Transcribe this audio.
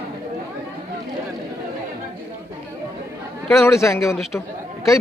ಈ ಕಡೆ ನೋಡಿ ಸರ್, ಹಂಗೆ ಒಂದಿಷ್ಟು ಕೈ.